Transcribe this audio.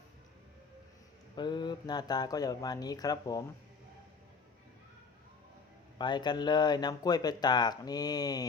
ปึ๊บหน้าตาก็จะประมาณนี้ครับผม ไปกันเลยนำกล้วยไปตากนี่